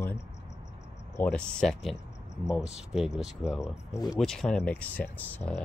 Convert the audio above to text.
Or the second most vigorous grower, which kind of makes sense.